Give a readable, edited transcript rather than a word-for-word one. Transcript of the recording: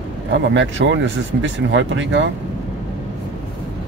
Ja, man merkt schon, es ist ein bisschen holpriger.